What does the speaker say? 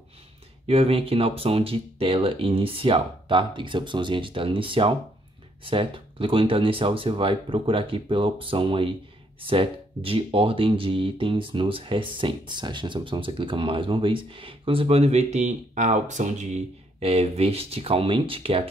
E vai vir aqui na opção de tela inicial, tá? Tem que ser a opçãozinha de tela inicial, certo? Clicou em tela inicial, você vai procurar aqui pela opção aí, certo? De ordem de itens nos recentes. Achando essa opção, você clica mais uma vez. Como você pode ver, tem a opção de verticalmente, que é a que